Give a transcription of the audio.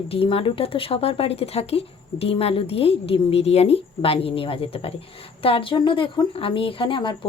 ডিম আলুটা তো সবার বাড়িতে থাকে, ডিম আলু দিয়েই ডিম বিরিয়ানি বানিয়ে নেওয়া যেতে পারে। তার জন্য দেখুন আমি এখানে আমার